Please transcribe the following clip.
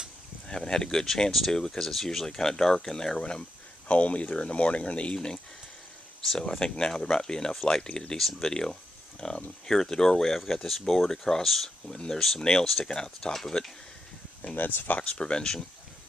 I haven't had a good chance to because it's usually kind of dark in there when I'm home, either in the morning or in the evening. So I think now there might be enough light to get a decent video. Here at the doorway I've got this board across and there's some nails sticking out the top of it, and that's fox prevention.